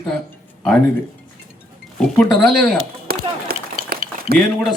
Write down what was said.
ఆయనదే. ఒప్పుకుంటారా లేదా? నేను కూడా.